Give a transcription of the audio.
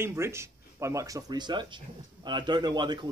Cambridge by Microsoft Research, and I don't know why they call